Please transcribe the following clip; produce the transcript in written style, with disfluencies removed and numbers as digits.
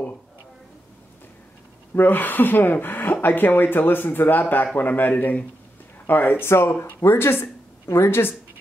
Bro, I can't wait to listen to that back when I'm editing. All right, so we're just